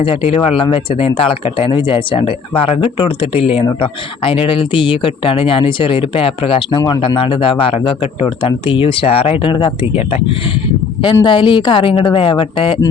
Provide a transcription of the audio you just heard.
ചട്ടിയിൽ വെള്ളം വെച്ചത് തിളക്കട്ടെ എന്ന് വിചാരിച്ചാണ്ട് വിറക് ഇട്ട് കൊടുത്തിട്ടില്ലേന്നു കേട്ടോ. അതിന്റെ ഇടയിൽ തീ കെട്ടാണ്ട് ഞാൻ ചെറിയൊരു പേപ്പർ കഷ്ണം കൊണ്ടുവന്നാണ്ട് ഇതാ വിറകൊക്കെ ഇട്ട് കൊടുത്താണ്ട് തീ ഉഷാറായിട്ട് ഇങ്ങോട്ട് കത്തിക്കട്ടെ. എന്തായാലും ഈ കറി ഇങ്ങോട്ട് വേവട്ടെ.